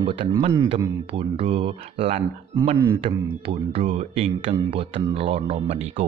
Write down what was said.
Boten mendem bondo lan mendem bondo ingkang boten lana menika.